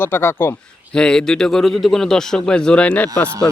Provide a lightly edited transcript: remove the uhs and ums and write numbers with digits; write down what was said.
টাকা কম। হ্যাঁ, এই দুইটা গরু যদি কোনো দর্শক ভাই জোড়ায় নেয় 5 5।